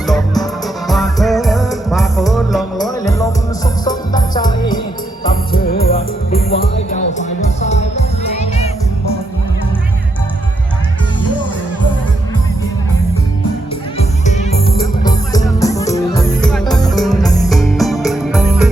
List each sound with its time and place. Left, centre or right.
0.0 s music: centre
3.0 s music: centre
5.3 s music: left
14.0 s music: left
17.5 s music: centre